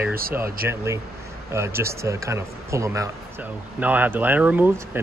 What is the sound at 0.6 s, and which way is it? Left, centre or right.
Speech, right.